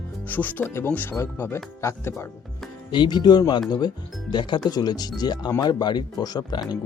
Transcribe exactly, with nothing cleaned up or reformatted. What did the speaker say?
সুস্থ এবং স্বাভাবিকভাবে রাখতে পারবো। এই ভিডিওর মাধ্যমে দেখাতে চলেছি যে আমার বাড়ির পোষা প্রাণীগুলো।